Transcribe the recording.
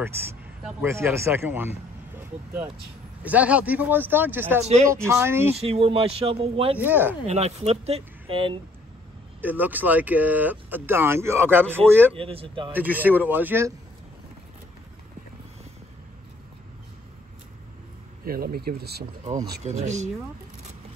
With yet a second one. Double Dutch. Is that how deep it was, Doug? Just that little tiny. You see where my shovel went? Yeah. And I flipped it, and it looks like a dime. I'll grab it for you. It is a dime. Did you see what it was yet? Yeah, let me give it some. Oh my goodness. A year of it?